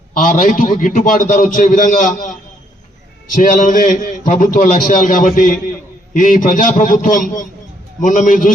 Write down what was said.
ఆ రైతుకు గిట్టుబాటు ధర వచ్చే విధంగా చేయాలన్నదే ప్రభుత్వ లక్ష్యాలు. కాబట్టి ఈ ప్రజాప్రభుత్వం మొన్న మీరు.